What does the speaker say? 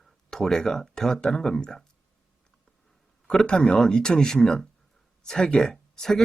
도래가 되었다는 겁니다. 그렇다면 2020년 세계